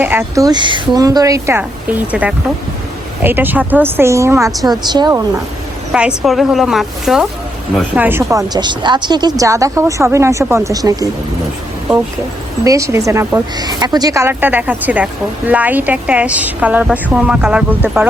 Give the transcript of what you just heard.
এত সুন্দর এইটা, এই যে দেখো, এইটার সাথেও সেম আছে হচ্ছে ওড়না। প্রাইস পড়বে হলো মাত্র 950। আজকে কি যা দেখাবো সবই 950 নাকি? ওকে, বেশ রিজনেবল। এখন যে কালারটা দেখাচ্ছি দেখো, লাইট একটা অ্যাশ কালার বা সুরমা কালার বলতে পারো।